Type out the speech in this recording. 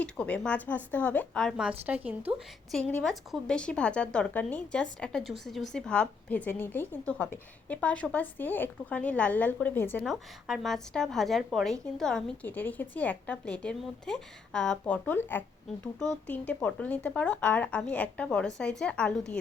কবে মাছ ভাজতে হবে। আর মাছটা কিন্তু চিংড়ি মাছ খুব বেশি ভাজার দরকার নেই, জাস্ট একটা জুসি জুসি ভাব ভেজে নিলেই কিন্তু হবে। এপাশ ওপাশ দিয়ে একটুখানি লাল লাল করে ভেজে নাও। আর মাছটা ভাজার পরেই কিন্তু আমি কেটে রেখেছি একটা প্লেটের মধ্যে পটল, দুটো তিনটে পটল নিতে পারো। আর আমি একটা বড় সাইজের আলু দিয়ে।